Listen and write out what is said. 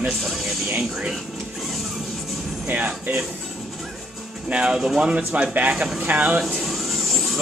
Miss it, I'm gonna be angry. Yeah, if... Now, the one that's my backup account, which is